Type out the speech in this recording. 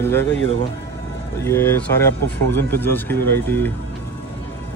मिल जाएगा। ये देखो, ये सारे आपको फ्रोज़न पिज़्ज़ाज़ की वैरायटी।